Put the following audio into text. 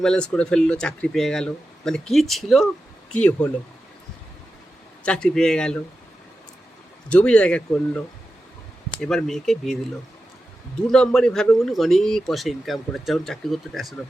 Balance করে ফেললো, চাকরি পেয়ে গেল। মানে কি ছিল কি হলো, চাকরি পেয়ে গেল, জমি জায়গা করলো, এবার মেয়েকে বিয়ে দিল। দু নম্বরই ভাবে উনি অনেক পয়সা ইনকাম করেছে, যখন চাকরি করতো ন্যাশনাল।